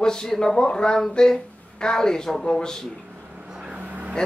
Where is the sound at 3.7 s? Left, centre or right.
Right.